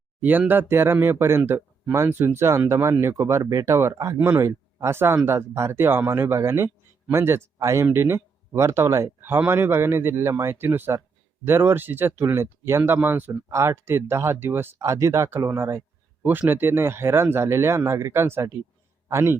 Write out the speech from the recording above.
यंदा 13 मेपर्यंत मान्सूनचं अंदमान निकोबार बेटावर आगमन होईल, असा अंदाज भारतीय हवामान विभागाने म्हणजेच IMDने वर्तवला आहे. हवामान विभागाने दिलेल्या माहितीनुसार दरवर्षीच्या तुलनेत यंदा मान्सून 8 ते 10 दिवस आधी दाखल होणार आहे. उष्णतेने हैराण झालेल्या नागरिकांसाठी आणि